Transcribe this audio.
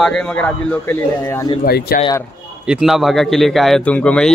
आ गए मगर अभी लोकल ही नहीं आए. अनिल भाई, क्या यार, इतना भगा के लेके आया तुमको मैं.